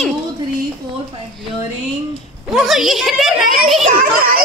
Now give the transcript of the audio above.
2, 3, 4, 5 earring. Oh, ये.